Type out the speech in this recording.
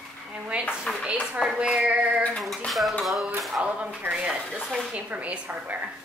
I went to Ace Hardware, Home Depot, Lowe's, all of them carry it. This one came from Ace Hardware.